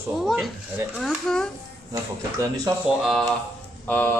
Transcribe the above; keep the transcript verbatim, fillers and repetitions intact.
So, okay, like that. Uh-huh. Now for captain. This one for uh uh.